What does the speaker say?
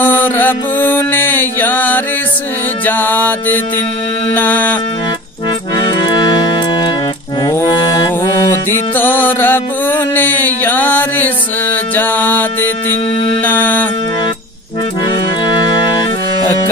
रब ने यार सजाद तिन्ना, ओ दितो रब ने यार सजाद तिन्ना।